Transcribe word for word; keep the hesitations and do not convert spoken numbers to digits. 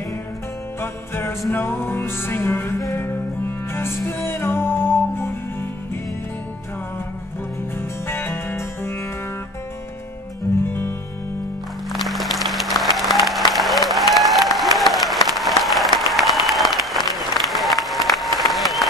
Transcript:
But there's no singer there, just an old wooden guitar playing.